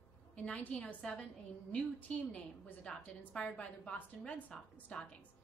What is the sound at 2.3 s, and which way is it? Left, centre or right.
A woman's voice, left.